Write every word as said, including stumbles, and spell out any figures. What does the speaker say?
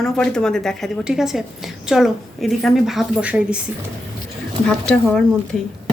পরে তোমাদের দেখাই দেবো, ঠিক আছে? চলো এদিকে আমি ভাত বসাই দিছি, ভাতটা হওয়ার মধ্যেই।